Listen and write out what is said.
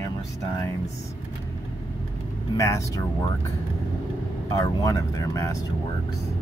Hammerstein's masterwork, or one of their masterworks.